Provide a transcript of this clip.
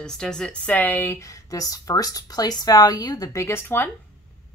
Does it say this first place value, the biggest one?